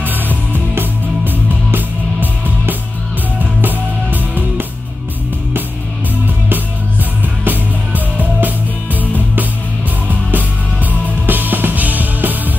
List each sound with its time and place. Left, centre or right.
0.0 s music: right
7.4 s music: right